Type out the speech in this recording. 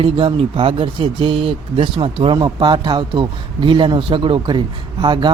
ગામની ભાગર છે, જે એક 10મા ધોરણમાં પાઠ આવતો ગીલાનો સગડો કરીને આ ગામ.